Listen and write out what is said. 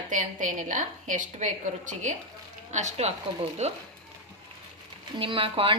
ಅಂತ ಏನಿಲ್ಲ, ಎಷ್ಟು ಬೇಕು ರುಚಿಗೆ ಅಷ್ಟು ಹಾಕ್ಕೋಬೋದು. ನಿಮ್ಮ.